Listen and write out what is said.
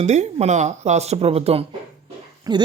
మన రాష్ట్ర ప్రభుత్వం. ఇది.